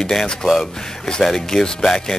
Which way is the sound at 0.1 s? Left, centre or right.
Centre.